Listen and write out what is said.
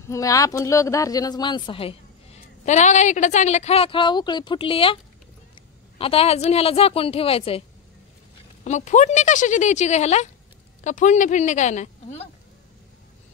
मग आपण लोकधार्जिनच माणसं आहे. तर हा इकडे चांगल्या खळा खळा उकळी फुटली या. आता अजून ह्याला झाकून ठेवायचंय. मग फोडणी कशाची द्यायची ग ह्याला? का फोडणी फिडणी काय नाही? मग.